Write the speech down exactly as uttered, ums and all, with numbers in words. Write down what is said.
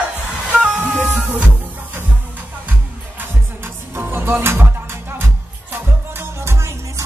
E esse foi jogo pra chegar no meu. Às vezes eu não sinto quando a livada. Só que eu vou no meu.